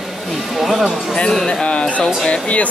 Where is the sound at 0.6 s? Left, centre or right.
Centre.